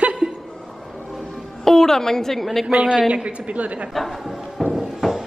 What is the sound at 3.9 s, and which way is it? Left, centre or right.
Music, centre.